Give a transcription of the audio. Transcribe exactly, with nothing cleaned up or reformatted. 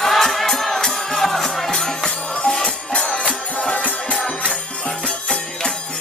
(no speech)